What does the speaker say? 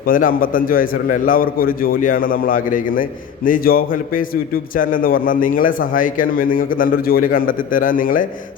മുതൽ 55 വയസ്സ് വരെയുള്ള എല്ലാവർക്കും ഒരു ജോലിയാണ് നമ്മൾ ആഗ്രഹിക്കുന്നത്. ഈ job helpers YouTube channel എന്ന് പറഞ്ഞാൽ നിങ്ങളെ സഹായിക്കാൻ വേണ്ടി, നിങ്ങൾക്ക് നല്ലൊരു ജോലി കണ്ടെത്തി തരാൻ നിങ്ങളെ